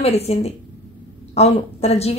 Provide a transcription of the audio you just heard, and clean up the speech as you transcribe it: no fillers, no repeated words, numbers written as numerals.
మెరిసింది. అవును, తన జీవితం.